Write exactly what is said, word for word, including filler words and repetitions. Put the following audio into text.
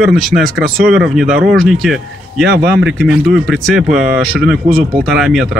Начиная с кроссовера, внедорожники, я вам рекомендую прицеп шириной кузова полтора метра.